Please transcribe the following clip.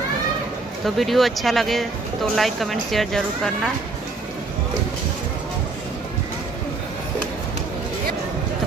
तो वीडियो अच्छा लगे तो like comment share ज़रूर करना। तो।